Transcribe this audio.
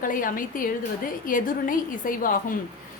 அமைத்து எழுதுவது எதிருணை இசைவாகும்.